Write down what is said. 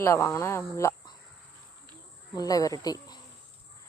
வாங்கின முல்லை வெரைட்டி.